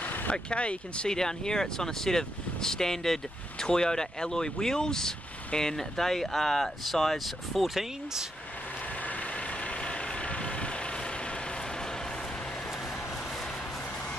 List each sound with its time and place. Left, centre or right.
0.0 s a sound: left
0.3 s speech: left
1.0 s speech: centre
8.8 s vehicle: left
13.1 s vehicle: centre